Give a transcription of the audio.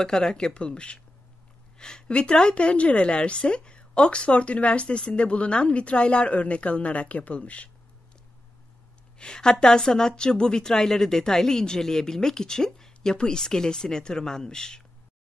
Bakarak yapılmış. Vitray pencerelerse Oxford Üniversitesi'nde bulunan vitraylar örnek alınarak yapılmış. Hatta sanatçı bu vitrayları detaylı inceleyebilmek için yapı iskelesine tırmanmış.